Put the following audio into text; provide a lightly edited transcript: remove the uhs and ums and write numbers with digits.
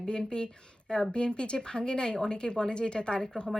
BNP যে ভাঙে নাই, অনেকেই বলে যে এটা তারেক রহমান।